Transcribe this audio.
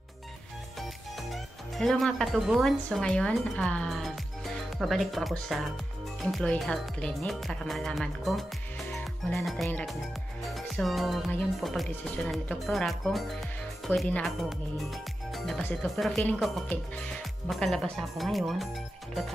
Hello mga katugon! So ngayon, babalik po ako sa Employee Health Clinic para malaman kung wala na tayong lagnat. So ngayon po pagdesisyonan ni doktora kung pwede na ako ilabas ito. Pero feeling ko okay, makalabas na ako ngayon.